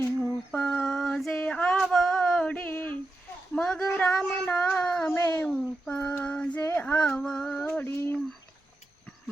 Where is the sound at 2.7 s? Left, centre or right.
Left.